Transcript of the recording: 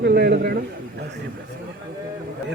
ಎಲ್ಲ ಹೇಳಿದ್ರೆ ಅಣ್ಣ.